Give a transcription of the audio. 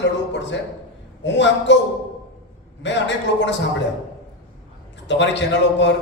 લડવું પડશે. હું એમ કહું, મેં અનેક લોકોને સાંભળ્યા તમારી ચેનલો પર.